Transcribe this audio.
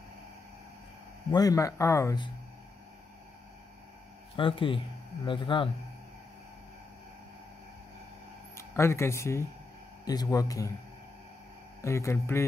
Where is my house? Okay, let's run. As you can see, it's working and you can play.